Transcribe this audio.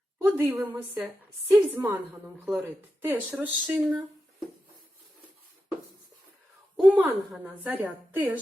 Подивимося, сіль з манганом хлорид теж розчинна. У мангана заряд теж